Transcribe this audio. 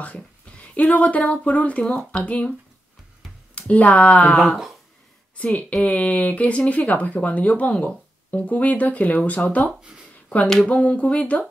Y luego tenemos por último aquí la... El banco. Sí, ¿qué significa? Pues que cuando yo pongo un cubito, es que lo he usado todo, cuando yo pongo un cubito,